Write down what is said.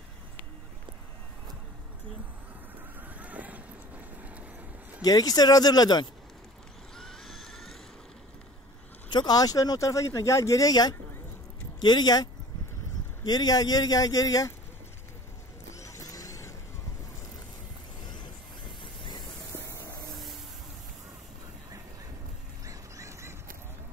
Gerekirse rudder'la dön. Çok ağaçların o tarafa gitme. Gel geriye gel. Geri gel. Geri gel, geri gel, geri gel.